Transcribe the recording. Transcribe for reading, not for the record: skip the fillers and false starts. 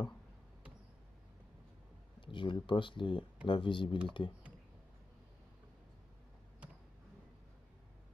Je lui passe la visibilité.